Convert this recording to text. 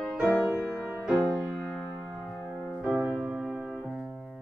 (no speech)